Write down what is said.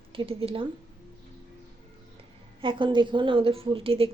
কেটে দিলাম। এখন দেখুন আমাদের ফুলটি।